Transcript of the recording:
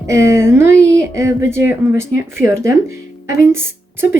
No i będzie on właśnie fiordem. A więc co by